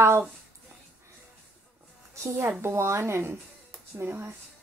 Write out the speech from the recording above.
While he had blonde and Minho had.